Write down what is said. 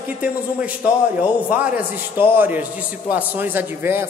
Aqui temos uma história, ou várias histórias de situações adversas.